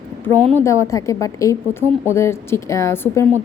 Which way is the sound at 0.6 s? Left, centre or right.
Centre.